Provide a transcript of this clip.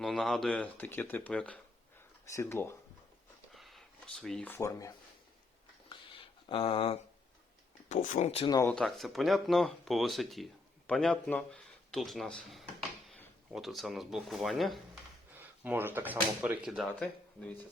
Воно нагадує таке, типу, як сідло по своїй формі. По функціоналу так, це понятно, по висоті понятно. Тут у нас, от оце у нас блокування. Може так само перекидати. Дивіться.